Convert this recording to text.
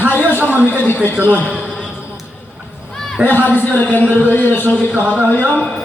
হাইও সামনে মিক্কা দিত ফাইত্তো নয়। এই হাদিসরে কেন্দ্র গরি সংক্ষিপ্ত হতা হইয়ুম।